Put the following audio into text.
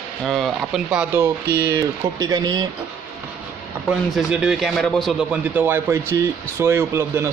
आपण पाहतो की खूप ठिकाणी आपण CCTV camera बसवतो, पण तिथं वायफायची सोय उपलब्ध नसते.